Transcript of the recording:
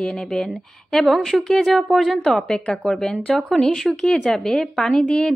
নেবেন এবং শুকিয়ে যাওয়া পর্যন্ত অপেক্ষা করবেন। যখনই শুকিয়ে যাবে পানি দিয়ে।